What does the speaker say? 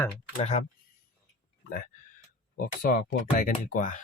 นะครับ นะ พวกซอกพวกอะไรกันดีกว่า